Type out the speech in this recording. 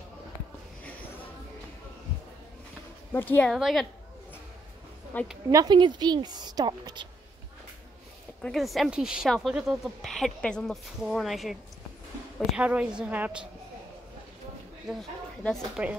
But yeah, like nothing is being stocked. Like, look at this empty shelf. Look at all the pet beds on the floor, and I should wait. How do I zoom out? That's the.